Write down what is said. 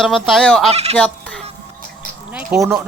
Naman tayo, akyat. Puno.